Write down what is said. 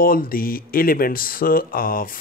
The elements of